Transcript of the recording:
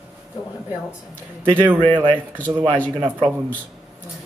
They want to be all the same. They do really, because otherwise you're going to have problems.